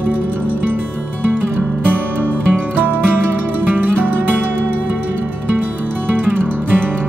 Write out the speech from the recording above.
(no speech)